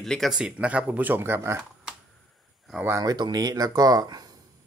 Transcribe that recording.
ลิขสิทธิ์นะครับคุณผู้ชมครับอ่ะ วางไว้ตรงนี้แล้วก็